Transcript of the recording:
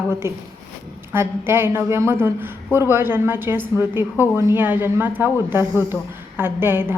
होते. अध्याय 9व्यामधून पूर्वजन्माची स्मृती होऊन या जन्माचा उद्धार होतो. अध्याय 10.